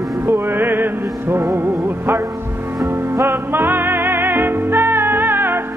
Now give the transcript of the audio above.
When this old heart of mine starts.